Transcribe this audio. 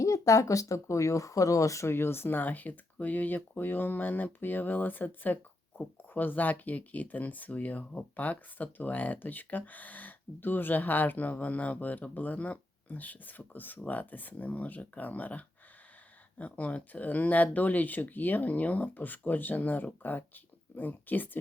І також такою хорошою знахідкою, якою у мене появилася, це козак, який танцює гопак, статуеточка. Дуже гарно вона вироблена. Ще сфокусуватися не може камера. От. Недолічок є, у нього пошкоджена рука. Кість.